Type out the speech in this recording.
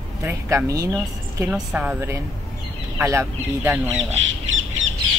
Tres caminos que nos abren a la vida nueva.